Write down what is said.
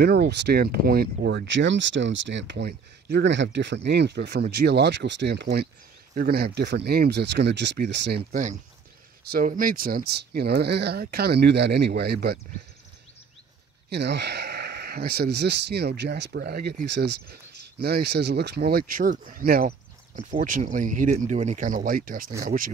Mineral standpoint or a gemstone standpoint, you're going to have different names, but from a geological standpoint, you're going to have different names. It's going to just be the same thing. So it made sense, you know, and I kind of knew that anyway, but, you know, I said, is this, you know, jasper agate? He says, no, he says it looks more like chert. Now, unfortunately, he didn't do any kind of light testing. I wish he